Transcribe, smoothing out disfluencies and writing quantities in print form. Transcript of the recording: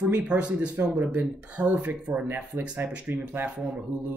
For me personally, this film would have been perfect for a Netflix type of streaming platform or Hulu.